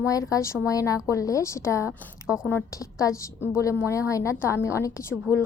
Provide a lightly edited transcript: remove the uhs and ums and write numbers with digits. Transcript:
সময়ের কাজ সময়ে না করলে সেটা কখনো ঠিক কাজ বলে মনে হয় না। তো আমি অনেক কিছু ভুল।